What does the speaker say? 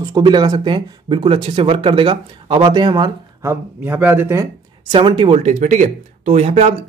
उसको भी लगा सकते हैं, बिल्कुल अच्छे से वर्क कर देगा। अब आते हैं हम यहाँ पे आ जाते हैं 70 वोल्टेज पे, ठीक है। तो यहाँ पे आप